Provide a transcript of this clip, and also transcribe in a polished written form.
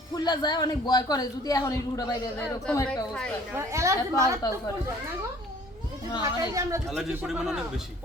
ফুললা যায়, অনেক ভয় করে যদি এখন এই রুটা বাইরে যায়, এরকম একটা অবস্থা। অ্যালার্জি এত আওতাও করে। মারাত্মক পর্যায়ে না গো? এই যে ঢাকায় যে আমরা যে অ্যালার্জির পরিমাণ অনেক বেশি।